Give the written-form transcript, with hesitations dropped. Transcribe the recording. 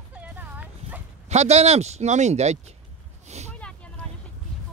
Hát de nem, na mindegy. Hogy lehet ilyen aranyos egy kis?